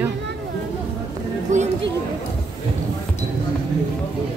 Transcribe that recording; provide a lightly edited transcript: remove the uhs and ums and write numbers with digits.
Kuyumcu gibi.